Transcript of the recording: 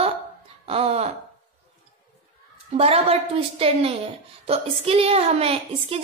बराबर ट्विस्टेड नहीं है। तो इसके लिए हमें इसकी।